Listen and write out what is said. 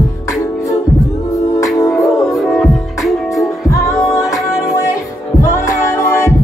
I wanna run away, wanna run away.